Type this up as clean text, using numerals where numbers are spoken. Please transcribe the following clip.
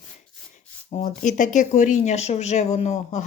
От. І таке коріння, що вже воно.